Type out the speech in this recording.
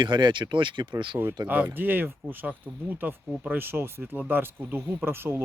Гарячі точки пройшов і так далі. Авдіївку, шахту Бутовку пройшов, Світлодарську дугу пройшов.